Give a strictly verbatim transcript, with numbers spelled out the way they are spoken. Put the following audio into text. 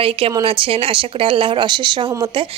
কেমন আছেন? আশা করি আল্লাহর অশেষ রহমতে।